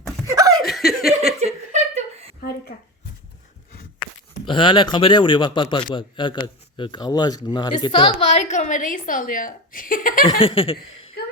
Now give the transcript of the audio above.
Çok korktum. Harika. Hala kameraya vuruyor, bak bak bak bak. Bak bak. Bak, Allah aşkına hareketlere. Ya sal bari, kamerayı sal ya.